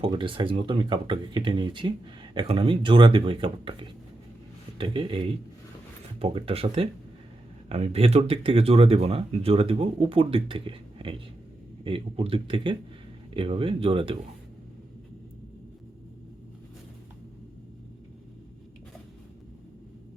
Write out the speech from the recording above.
পকেটের সাইজ মতো আমি কাপড়টাকে কেটে নিয়েছি। এখন আমি জোড়া দেবো এই কাপড়টাকে, এটাকে এই পকেটটার সাথে আমি ভেতর দিক থেকে জোড়া দেব না, জোড়া দেব উপর দিক থেকে, এই উপর দিক থেকে এভাবে জোড়া দেব।